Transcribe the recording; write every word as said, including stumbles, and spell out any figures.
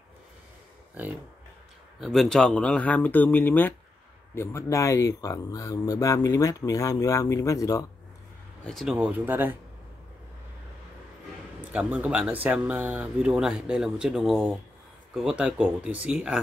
Đấy. Viền tròn của nó là hai mươi tư mi li mét, điểm bắt đai thì khoảng mười ba mi li mét, mười hai, mười ba mi li mét gì đó. Đấy, chiếc đồng hồ chúng ta đây. Cảm ơn các bạn đã xem video này. Đây là một chiếc đồng hồ cơ có tay cổ của Thụy Sĩ. À.